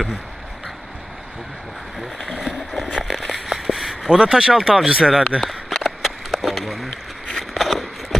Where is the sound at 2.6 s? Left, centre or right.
Centre.